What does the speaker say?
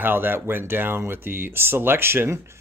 How that went down with the selection.